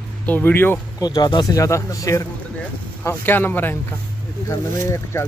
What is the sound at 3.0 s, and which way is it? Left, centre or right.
Speech, left.